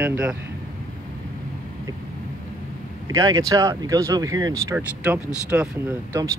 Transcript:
And the guy gets out and he goes over here and starts dumping stuff in the dumpster.